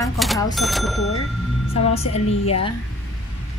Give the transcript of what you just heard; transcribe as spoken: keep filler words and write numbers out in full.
House of Couture. Sama ko si Aliyah.